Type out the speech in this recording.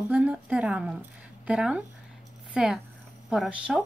Зроблено тирамом. Тирам – це порошок.